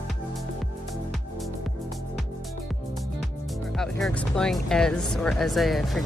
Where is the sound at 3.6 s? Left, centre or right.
Centre.